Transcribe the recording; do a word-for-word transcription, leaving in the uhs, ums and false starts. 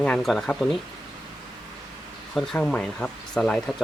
งานก่อนนะครับตัวนี้ ค่อนข้างใหม่นะครับ สไลด์ถ้าจ